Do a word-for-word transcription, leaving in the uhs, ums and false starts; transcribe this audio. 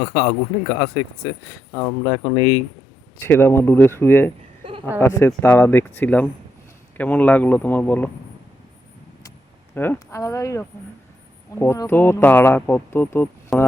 আগুনে গা সেকছে। আর আমরা এখন এই ছেঁড়া মাদুরে শুয়ে আকাশের তারা দেখছিলাম। কেমন লাগলো তোমার বলো? হ্যাঁ, আলাদাই রকম, কত তারা, কত তো।